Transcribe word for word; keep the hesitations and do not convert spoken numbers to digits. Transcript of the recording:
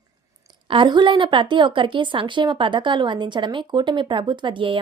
అర్హులైన ప్రతి ఒక్కరికి సంక్షేమ పథకాలు అందించడమే కూటమి ప్రభుత్వ ధ్యేయం.